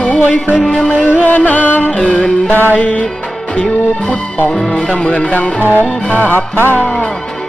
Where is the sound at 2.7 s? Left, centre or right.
Left.